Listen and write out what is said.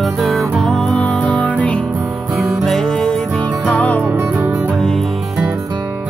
Warning, you may be called away.